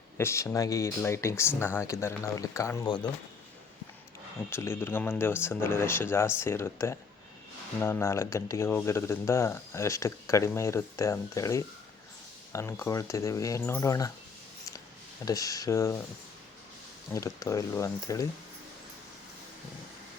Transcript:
ಎಷ್ಟು ಚೆನ್ನಾಗಿ ಲೈಟಿಂಗ್ಸ್ನ ಹಾಕಿದ್ದಾರೆ, ನಾವಿಲ್ಲಿ ಕಾಣ್ಬೋದು. ಆ್ಯಕ್ಚುಲಿ ದುರ್ಗಮ್ಮನ ದೇವಸ್ಥಾನದಲ್ಲಿ ರಶ್ ಜಾಸ್ತಿ ಇರುತ್ತೆ. ನಾವು 4 ಗಂಟೆಗೆ ಹೋಗಿರೋದ್ರಿಂದ ಎಷ್ಟು ಕಡಿಮೆ ಇರುತ್ತೆ ಅಂಥೇಳಿ ಅಂದ್ಕೊಳ್ತಿದ್ದೀವಿ. ನೋಡೋಣ ರಶ್ ಇರುತ್ತೋ ಇಲ್ವೋ ಅಂಥೇಳಿ.